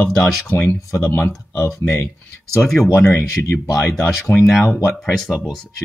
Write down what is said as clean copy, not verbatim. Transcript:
Of Dogecoin for the month of May. So if you're wondering, should you buy Dogecoin now? What price levels should